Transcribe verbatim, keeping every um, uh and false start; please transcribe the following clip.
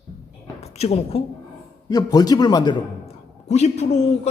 푹 찍어놓고 이게 벌집을 만들어 봅니다. 구십 퍼센트가.